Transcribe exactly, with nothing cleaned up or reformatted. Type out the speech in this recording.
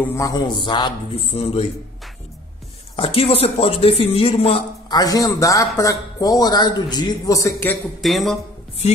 Marronzado de fundo aí. Aqui você pode definir uma agendar para qual horário do dia que você quer que o tema fique.